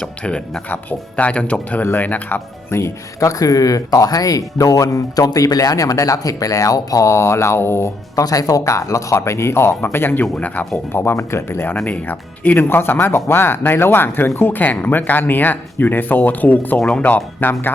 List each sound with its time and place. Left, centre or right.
0.0 s speech: centre
2.6 s speech: left
8.1 s speech: left
10.9 s speech: left; by 17.2 s centre